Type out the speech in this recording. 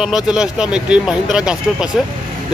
আমরা চলে আসলাম একটি মাহিন্দ্রা গাস্টোর পাশে।